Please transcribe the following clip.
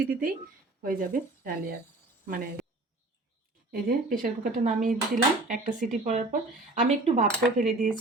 সিটিতেই হয়ে যাবে ডালিয়ার। মানে এই যে প্রেশার কুকারটা নামিয়ে দিলাম একটা সিটি পড়ার পর। আমি একটু ভাপটাও ফেলে দিয়েছি।